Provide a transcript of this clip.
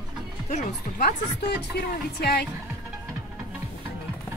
Тоже вот 120 стоит фирма VTI.